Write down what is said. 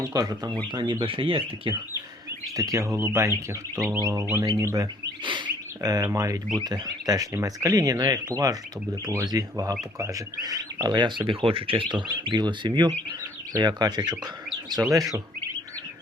Кажу, там одна ніби ще є з таких голубеньких, то вони ніби мають бути теж німецька лінія, але я їх поважу, то буде по вазі, вага покаже. Але я собі хочу чисто білу сім'ю, то я качечок залишу.